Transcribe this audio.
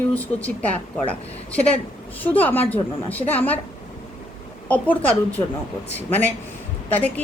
Use করছি tap করা, সেটা শুধু আমার জন্য না, সেটা আমার অপর কারোর জন্য করছি। মানে তাতে কি।